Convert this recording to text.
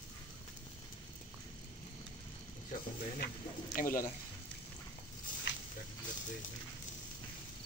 Anh sợ con bé này. Em một lượt này. Đặt lượt về.